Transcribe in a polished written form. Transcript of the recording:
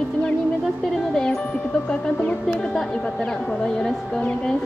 1万人目指してるので、TikTok アカウント持っている方、よかったらフォローよろしくお願いし